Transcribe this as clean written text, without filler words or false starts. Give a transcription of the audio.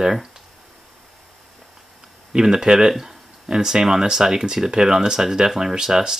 There. Even the pivot, and the same on this side. You can see the pivot on this side is definitely recessed.